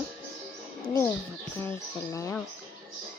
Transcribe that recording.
นี่หัวใจเสร็จแล้ว